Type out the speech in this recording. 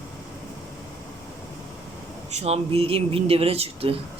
Şu an bildiğim 1000 devre çıktı.